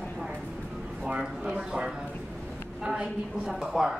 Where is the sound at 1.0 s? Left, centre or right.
Right.